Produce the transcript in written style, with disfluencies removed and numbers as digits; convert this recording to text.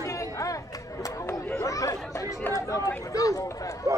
Good pitch.